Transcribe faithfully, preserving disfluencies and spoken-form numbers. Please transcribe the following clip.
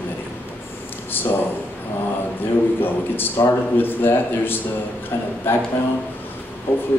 Committee. So uh, there we go. We get started with that. There's the kind of background. Hopefully.